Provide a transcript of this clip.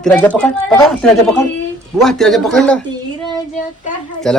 तिराजा पकड़ पकड़, तिराजा पकड़, बुआ तिराजा पकड़ ना। चला।